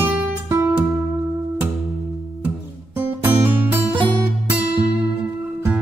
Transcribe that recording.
(no speech)